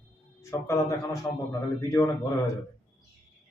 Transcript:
সব কালার দেখানো সম্ভব না, তাহলে ভিডিও অনেক বড় হয়ে যাবে।